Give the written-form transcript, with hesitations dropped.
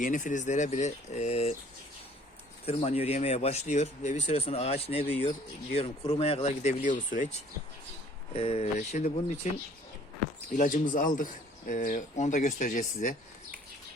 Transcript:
Yeni filizlere bile tırmanıyor, yemeye başlıyor ve bir süre sonra ağaç ne büyüyor diyorum, kurumaya kadar gidebiliyor bu süreç. Şimdi bunun için ilacımızı aldık. Onu da göstereceğiz size.